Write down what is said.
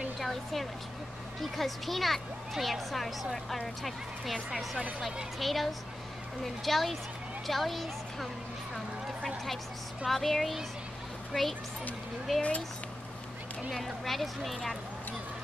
And jelly sandwich, because peanut plants are a type of plants that are sort of like potatoes, and then jellies come from different types of strawberries, grapes, and blueberries, and then the bread is made out of wheat.